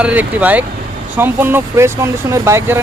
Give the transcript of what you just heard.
একটি বাইক, সম্পূর্ণ ফ্রেশ কন্ডিশনের বাইক যারা।